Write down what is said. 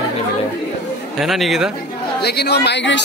नहीं मिलेगा, है ना निकिता? लेकिन वो माइग्रेशन।